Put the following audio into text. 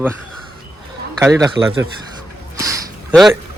खाली टाकला तेच. होय.